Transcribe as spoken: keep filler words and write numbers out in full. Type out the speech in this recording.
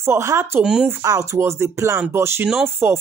For her to move out was the plan, but she no fall.